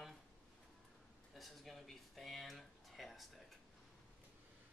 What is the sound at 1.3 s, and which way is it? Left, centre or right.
Speech, centre.